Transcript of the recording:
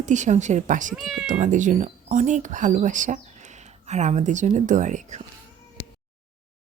সংসারের পাশে থেকো। তোমাদের জন্য অনেক ভালোবাসা আর আমাদের জন্য দোয়া রেখো।